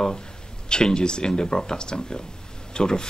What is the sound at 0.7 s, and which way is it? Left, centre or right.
Speech, centre.